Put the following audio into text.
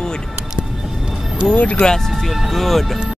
Good. Good, grass, you feel good.